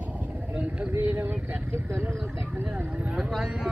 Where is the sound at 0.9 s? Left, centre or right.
Right.